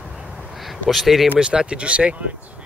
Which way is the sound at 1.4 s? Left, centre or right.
Centre.